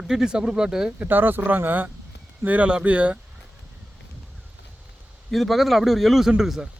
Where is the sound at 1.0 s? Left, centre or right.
Right.